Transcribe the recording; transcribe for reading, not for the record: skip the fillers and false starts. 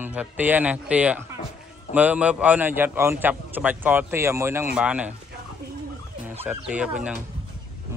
ទានេះទាមើលមើលបងអូនយ៉ាត់បងអូនចាប់ច្បាច់កទាមួយហ្នឹងមិនបានទេសទាពេញហ្នឹង។